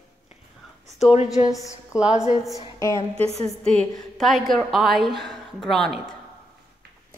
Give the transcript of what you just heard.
Storages, closets, and this is the tiger eye granite.